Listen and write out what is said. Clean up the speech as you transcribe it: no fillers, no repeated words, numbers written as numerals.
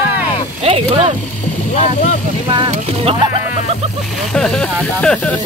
Belum. Belum. 5.